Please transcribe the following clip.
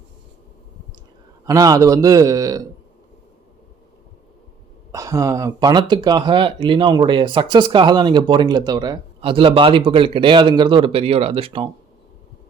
ஆனால் அது வந்து பணத்துக்காக இல்லைன்னா உங்களுடைய சக்ஸஸ்க்காக தான் நீங்கள் போகிறீங்களே தவிர அதில் பாதிப்புகள் கிடையாதுங்கிறது ஒரு பெரிய ஒரு அதிர்ஷ்டம்.